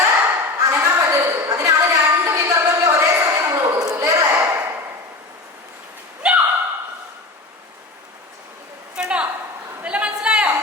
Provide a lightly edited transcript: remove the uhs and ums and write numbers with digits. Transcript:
അനങ്ങാൻ പറ്റരുത്. അതിനാണ് രണ്ട് ഫിംഗർ പ്രിന്റ് ഒരേ സമയം നമ്മൾ കൊടുക്കുന്നത്. ക്ലിയർ ആയോ? No! കണ്ടോ? വല്ല മനസ്സിലായോ?